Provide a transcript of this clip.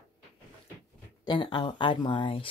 Then I'll add my